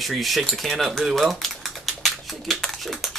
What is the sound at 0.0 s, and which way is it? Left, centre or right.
Speech, centre.